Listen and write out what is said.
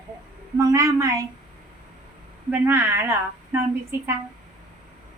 มองหน้าไหม เป็นหมาเหรอ นอนดูสิคะ